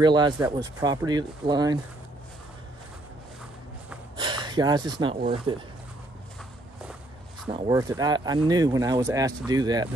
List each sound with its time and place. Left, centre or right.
0.0 s speech: centre
4.2 s speech: centre
7.5 s speech: centre